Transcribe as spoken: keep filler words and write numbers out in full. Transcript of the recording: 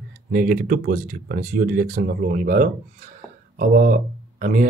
Negative to positive भनेपछि यो डिरेक्सनमा flow हुने भयो। अब हामी।